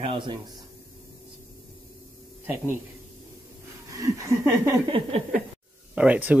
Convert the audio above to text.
Housings. Technique. All right, so